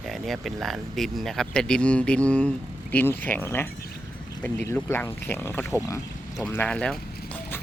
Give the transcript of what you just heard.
แต่อันเนี้ยเป็นลานดินนะครับ แต่ดินแข็งนะ เป็นดินลูกรังแข็งเขาถมนานแล้ว